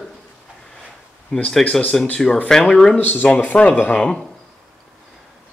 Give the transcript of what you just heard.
And this takes us into our family room. This is on the front of the home.